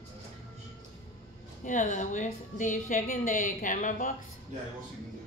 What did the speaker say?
Yeah, did you check in the camera box? Yeah, it was in there.